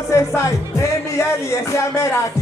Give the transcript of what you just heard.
Você sai, ML, essa é a Meraki.